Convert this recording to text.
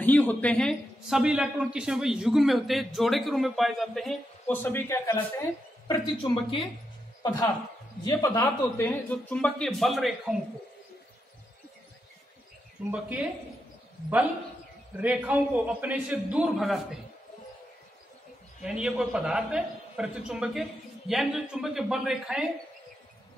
नहीं होते हैं। सभी इलेक्ट्रॉन किस में? युग्म में होते हैं, जोड़े के रूप में पाए जाते हैं। वो सभी क्या कहलाते हैं? प्रतिचुंबकीय पदार्थ। ये पदार्थ होते हैं जो चुंबकीय बल रेखाओं को, चुंबकीय बल रेखाओं को अपने से दूर भगाते हैं। यानी ये कोई पदार्थ है प्रतिचुंबकीय, यानी जो चुंबकीय बल रेखाएं।